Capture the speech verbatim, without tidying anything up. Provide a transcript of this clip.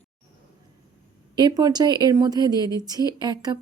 এ পর্যায়ে এর মধ্যে দিয়ে দিচ্ছি এক কাপ।